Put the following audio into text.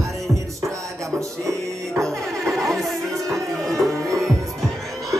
I done hit a stride, got my shit going. In the six cooking with the wrist.